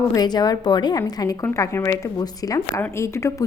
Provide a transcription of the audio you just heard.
হয়ে যাওয়ার পরে আমি খানিকক্ষণ কাকিমার বাড়িতে বসছিলাম, কারণ এই দুটো।